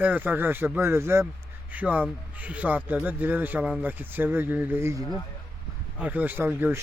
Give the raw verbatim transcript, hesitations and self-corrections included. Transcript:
Evet arkadaşlar, böylece şu an şu saatlerde direniş alanındaki çevre günüyle ilgili arkadaşların görüşleri.